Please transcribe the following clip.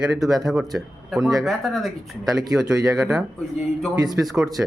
জায়গাটা একটু ব্যথা করছে? কোন জায়গা? ব্যথা ট্যাথা কিচ্ছু নেই। তাহলে কি হচ্ছে ওই জায়গাটা? ওই যে যখন পিস পিস করছে।